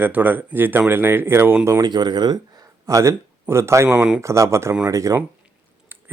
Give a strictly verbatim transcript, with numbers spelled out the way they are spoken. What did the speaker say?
தொடர் ஜீ தமிழில் நை இரவு ஒன்பது மணிக்கு வருகிறது. அதில் ஒரு தாய்மாமன் கதாபாத்திரம் நடிக்கிறோம்.